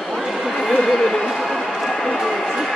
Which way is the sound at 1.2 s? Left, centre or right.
Centre.